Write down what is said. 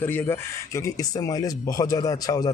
करिएगा, क्योंकि इससे माइलेज बहुत ज़्यादा अच्छा हो जाता है।